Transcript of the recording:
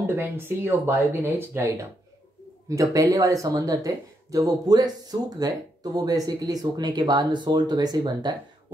When sea of Biogene age dried up. जो पहले वाले समंदर थे जब वो पूरे सूख गए तो वो बेसिकली सूखने के बाद में सोल्ट तो वैसे ही बनता है।